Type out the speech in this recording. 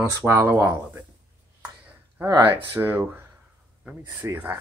I'll swallow all of it. All right, so let me see if I